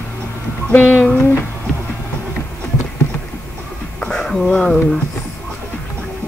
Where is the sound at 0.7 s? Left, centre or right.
Left.